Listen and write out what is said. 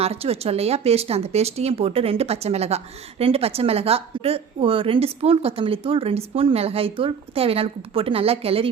அரைச்சி வச்சோம் இல்லையா பேஸ்ட்டு, அந்த பேஸ்ட்டையும் போட்டு 2 பச்சை மிளகாய் போட்டு 2 ஸ்பூன் கொத்தமல்லி தூள், 2 ஸ்பூன் மிளகாய் தூள், தேவையான உப்பு போட்டு நல்லா கிளறி.